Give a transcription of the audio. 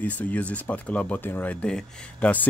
Is to use this particular button right there that